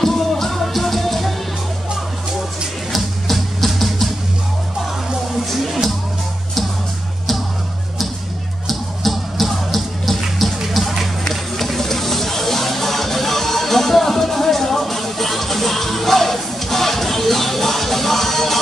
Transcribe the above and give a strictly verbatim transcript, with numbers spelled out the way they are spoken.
好，大声的配合。